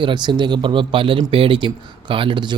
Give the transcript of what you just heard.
റെക്സിന്തൊക്കെ പറയുമ്പോൾ പലരും പേടിക്കും, കാലെടുത്ത്.